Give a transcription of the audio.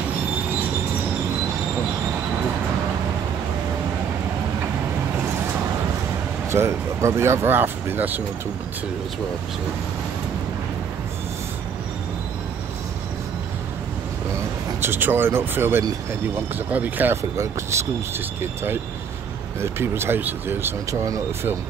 So I've got the other half of me, that's who I'm talking to as well. So I'm just trying not to film anyone because I've got to be careful about because the school's just kicked out. There's people's houses here, so I'm trying not to film.